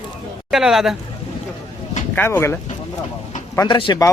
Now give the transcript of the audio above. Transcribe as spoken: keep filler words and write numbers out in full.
गेला दादा, काय भाव गेला? पंधराशे बावन्न.